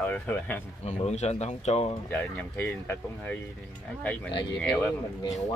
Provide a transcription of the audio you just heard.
Mà mượn sao người ta không cho? Giờ nhằm khi người ta cũng hơi thấy mình nghèo á. Mình nghèo quá.